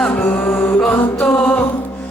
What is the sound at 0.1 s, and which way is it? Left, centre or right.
Music, left.